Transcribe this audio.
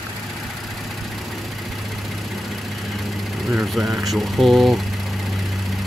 There's the actual hole.